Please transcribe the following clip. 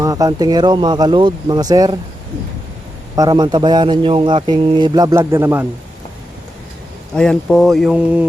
Mga kantingero, mga kalud, mga sir, para mantabayanan yung aking i-vlog na naman. Ayan po yung